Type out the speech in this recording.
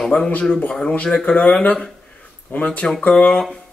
Allonger le bras, allonger la colonne. On maintient encore.